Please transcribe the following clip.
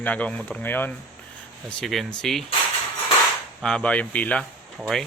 Ginagawang motor ngayon. As you can see, mahaba yung pila. Okay?